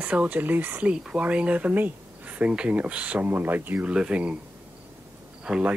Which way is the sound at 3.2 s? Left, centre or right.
Right.